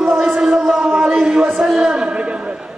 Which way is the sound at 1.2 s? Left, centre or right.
Centre.